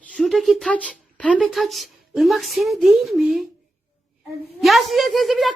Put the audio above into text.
Şuradaki taç, pembe taç Irmak senin değil mi? Evet. Ya size teyze bir dakika.